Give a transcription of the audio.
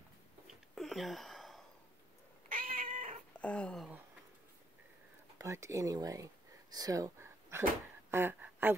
Oh. But anyway, so I